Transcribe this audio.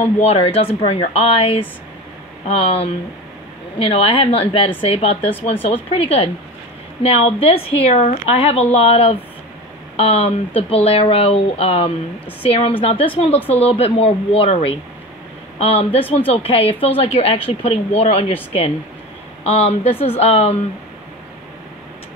Water. It doesn't burn your eyes. You know, I have nothing bad to say about this one, so it's pretty good. Now, this here, I have a lot of the Bolero serums. Now, this one looks a little bit more watery. This one's okay. It feels like you're actually putting water on your skin. This is